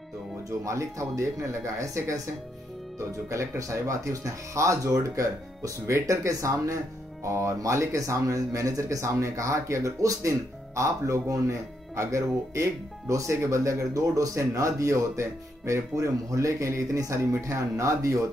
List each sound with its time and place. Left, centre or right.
0.7 s speech: right
3.3 s speech: right